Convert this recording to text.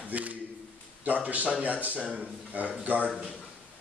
The Dr. Sun Yat-sen Garden.